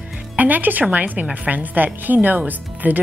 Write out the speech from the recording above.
And that just reminds me, my friends, that he knows the